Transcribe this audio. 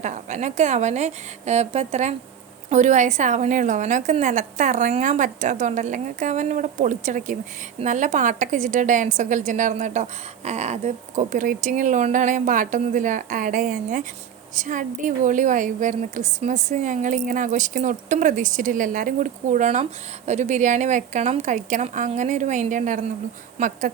അവന് ഇപ്പം എത്ര ഒരു വയസ്സാവണേ ഉള്ളൂ. അവനൊക്കെ നിലത്തിറങ്ങാൻ പറ്റാത്തതുകൊണ്ട് അല്ലെങ്കിൽ അവൻ ഇവിടെ പൊളിച്ചടക്കിയിരുന്നു. നല്ല പാട്ടൊക്കെ വെച്ചിട്ട് ഡാൻസൊക്കെ കളിച്ചിട്ടുണ്ടായിരുന്നു കേട്ടോ. അത് കോപ്പി റൈറ്റിംഗ് ഉള്ളതുകൊണ്ടാണ് ഞാൻ പാട്ടൊന്നും ഇതിൽ ആഡ് ചെയ്യാഞ്ഞത്. പക്ഷെ അടിപൊളി വൈബായിരുന്നു. ക്രിസ്മസ് ഞങ്ങളിങ്ങനെ ആഘോഷിക്കുന്ന ഒട്ടും പ്രതീക്ഷിച്ചിട്ടില്ല. എല്ലാവരും കൂടി കൂടണം, ഒരു ബിരിയാണി വെക്കണം, കഴിക്കണം, അങ്ങനെ ഒരു മൈൻഡേ ഉണ്ടായിരുന്നുള്ളൂ. മക്കൾക്ക്.